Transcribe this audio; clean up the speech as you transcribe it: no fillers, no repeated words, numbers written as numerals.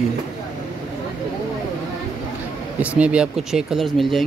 इसमें भी आपको 6 कलर्स मिल जाएंगे।